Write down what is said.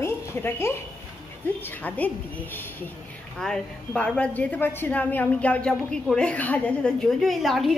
আমি সেটাকে ছাদে দিয়ে এসেছি। আর বারবার যেতে পারছি না, আমি যাবো কি করে, কাজ আছে। তো জোজো এই লাঠি।